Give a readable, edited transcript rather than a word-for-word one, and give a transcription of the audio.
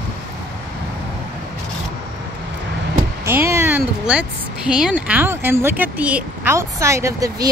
And let's pan out and look at the outside of the